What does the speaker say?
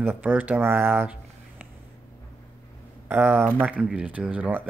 The first time I asked, I'm not gonna get into this.